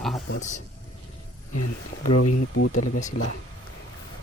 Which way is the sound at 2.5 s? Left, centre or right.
Left.